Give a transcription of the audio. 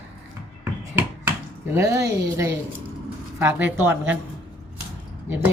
ก็เลยได้ฝากได้ต้อนกัน อยากได้